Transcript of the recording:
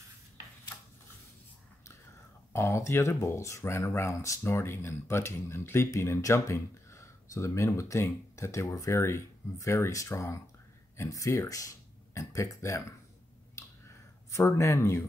All the other bulls ran around snorting and butting and leaping and jumping, so the men would think that they were very, very strong and fierce and pick them. Ferdinand knew